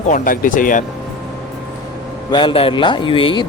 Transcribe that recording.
Contact ചെയ്യാൻ. Valid ആയിട്ടുള്ള UAE,